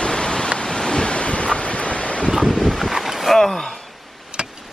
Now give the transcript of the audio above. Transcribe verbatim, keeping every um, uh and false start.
Oh.